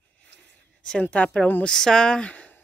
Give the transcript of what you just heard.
Sentar para almoçar.